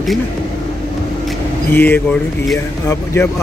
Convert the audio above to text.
ना, ये एक ऑर्डर किया है। आप जब।